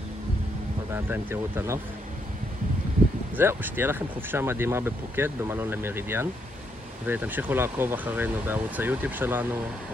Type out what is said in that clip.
אבל בינתיים תראו את הנוף. זהו, שתהיה לכם חופשה מדהימה בפוקט במלון למרידיאן, ותמשיכו לעקוב אחרינו בערוץ היוטיוב שלנו.